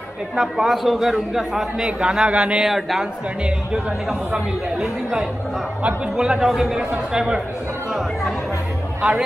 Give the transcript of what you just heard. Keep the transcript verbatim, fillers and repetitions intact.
इतना पास होकर उनका साथ में गाना गाने और डांस करने, एंजॉय करने का मौका मिल रहा है। लेंजिंग भाई, आप कुछ बोलना चाहोगे मेरे सब्सक्राइबर?